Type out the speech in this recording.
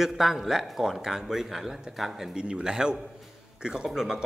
ลือกตั้งและก่อนการบริหารราชการแผ่นดินอยู่แล้ว คือเขากำหนดมา